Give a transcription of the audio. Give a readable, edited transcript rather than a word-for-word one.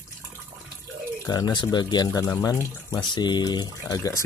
Karena sebagian tanaman masih agak